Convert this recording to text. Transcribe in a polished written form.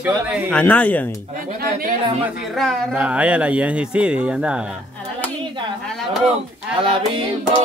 A nadie. Va, ahí a la Jensi sí, y andaba. A la amiga, a la bom, a la bimbo.